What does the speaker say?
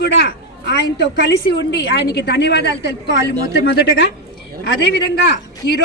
కూడా ఆయనతో కలిసి ఉండి ఆయనకి ధన్యవాదాలు తెలుపుకోవాలి మొట్టమొదటగా. అదేవిధంగా ఈ